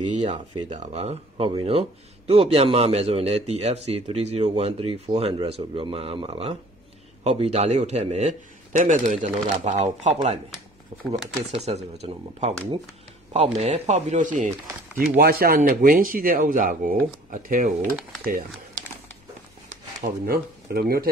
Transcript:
400 filter ပါ။ဟုတ်ပြီနော်။သူ့ကိုပြန်မှာမယ်ဆိုရင်လည်း TFC 3013400ဆိုပြီးတော့မှာရမှာပါ။ဟုတ်ပြီဒါလေးကိုထည့်မယ်ထည့်မယ်ဆိုရင်ကျွန်တော်ကဘာကိုဖောက်ပလိုက်မယ်အခုတော့အသစ်ဆက်ဆက်ဆိုတော့ကျွန်တော်မဖောက်ဘူး။ဖောက်မယ်ဖောက်ပြီးလို့ရှိရင်ဒီဝါရှာနှစ်ကွင်းရှိတဲ့ဥစ္စာကိုအထဲကိုထည့်ရမယ်ဟုတ်ပြီနော်။ဘယ်လိုမျိုးထည့်